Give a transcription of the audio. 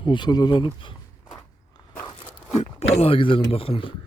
Oltaları alıp bir balığa gidelim bakalım.